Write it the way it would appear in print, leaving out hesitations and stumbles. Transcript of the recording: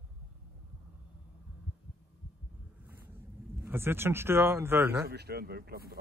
Das ist jetzt schon Stör- und Wöll, ne? Stör- und Wölbklappen.